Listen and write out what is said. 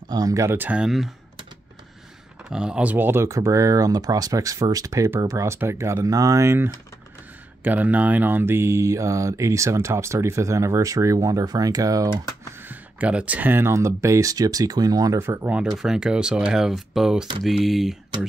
Got a 10. Oswaldo Cabrera on the Prospects first paper prospect got a 9. Got a 9 on the 87 Topps 35th anniversary Wander Franco. Got a 10 on the base Gypsy Queen Wander Franco. So I have both the,